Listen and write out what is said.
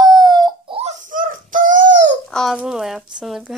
Osurdu. Ağzımla yapsın.